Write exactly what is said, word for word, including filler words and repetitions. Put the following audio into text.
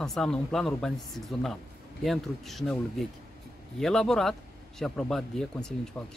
Înseamnă un plan urbanistic zonal pentru Chișinăul vechi, elaborat și aprobat de Consiliul Municipal.